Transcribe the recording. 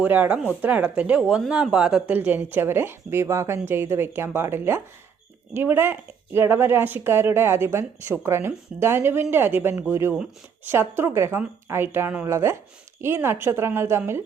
പൂരാടം ഉത്രാടത്തിന്റെ ഒന്നാം പാദത്തിൽ ജനിച്ചവരെ വിവാഹം ചെയ്ത് വയ്ക്കാൻ പാടില്ല. ഇവിടെ ഇടവരാശിക്കാരുടെ അധിപൻ ശുക്രനും ധനുവിന്റെ അധിപൻ ഗുരുവും ശത്രുഗ്രഹം ആയിട്ടാണുള്ളത്. ഈ നക്ഷത്രങ്ങൾ തമ്മിൽ